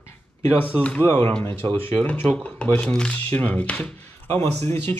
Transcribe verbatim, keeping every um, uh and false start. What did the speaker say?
Biraz hızlı davranmaya çalışıyorum. Çok başınızı şişirmemek için. Ama sizin için